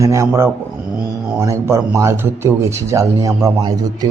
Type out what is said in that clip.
এখানে আমরা অনেকবার মাছ ধরতেও গেছি, জাল নিয়ে আমরা মাছ ধরতেও।